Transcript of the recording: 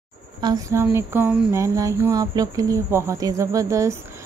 अस्सलाम वालेकुम, मैं लाई हूँ आप लोग के लिए बहुत ही ज़बरदस्त।